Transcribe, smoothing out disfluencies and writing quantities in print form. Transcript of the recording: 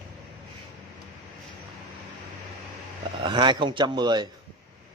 2010.